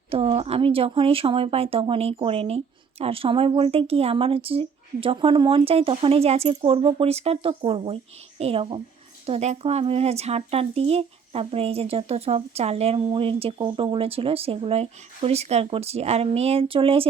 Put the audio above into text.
তো আমি যখনই সময় পাই তখনই করে নিই। আর সময় বলতে কি, আমার হচ্ছে যখন মন চায় তখনই যে আজকে করবো পরিষ্কার তো করবোই, এইরকম। তো দেখো আমি ঝাড় টাড় দিয়ে তারপরে এই যে যত সব চালের মুড়ির যে কৌটোগুলো ছিল সেগুলোই পরিষ্কার করছি। আর মেয়ে চলে এসে।